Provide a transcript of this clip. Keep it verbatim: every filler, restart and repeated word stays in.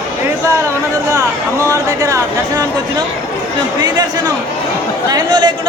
ఏడుపాయల వనదుర్గ అమ్మవారి దగ్గర దర్శనానికి వచ్చినాం. మేము ఫ్రీ దర్శనం, లైన్లో లేకుండా.